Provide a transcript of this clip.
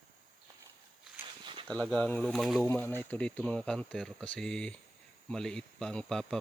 Talagang lumang-luma na ito dito mga kanter kasi maliit pa ang papa.